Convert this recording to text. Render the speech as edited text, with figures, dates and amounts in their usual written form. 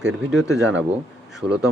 আজকের ভিডিওতে জানাবো 16তম।